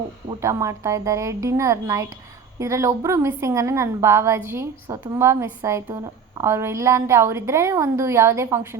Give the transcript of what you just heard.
ಊಟ ಮಾಡ್ತಾ ಇದ್ದಾರೆ, ಡಿನ್ನರ್ ನೈಟ್. ಇದರಲ್ಲಿ ಒಬ್ಬರು ಮಿಸ್ಸಿಂಗ್ ಅಂದರೆ ನನ್ನ ಬಾವಾಜಿ. ಸೊ ತುಂಬ ಮಿಸ್ ಆಯಿತು ಅವರು. ಇಲ್ಲ ಅಂದರೆ ಅವರಿದ್ದರೆ ಒಂದು ಯಾವುದೇ ಫಂಕ್ಷನ್.